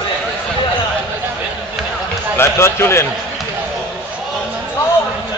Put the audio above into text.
Bleib dort, Julian.